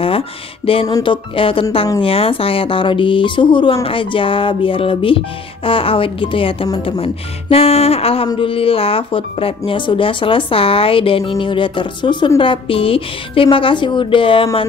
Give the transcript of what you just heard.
Dan untuk kentangnya saya taruh di suhu ruang aja biar lebih awet gitu ya teman-teman. Nah, alhamdulillah food prepnya sudah selesai dan ini udah tersusun rapi. Terima kasih udah.